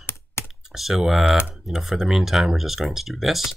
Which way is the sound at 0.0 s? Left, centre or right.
Left.